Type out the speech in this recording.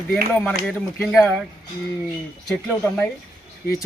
దీనిలో మనకి ముఖ్యంగా ఈ చెట్లు ఒకటి ఉన్నాయి. ఈ